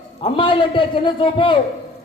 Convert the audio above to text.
అమ్మాయిలంటే చిన్న చూపు.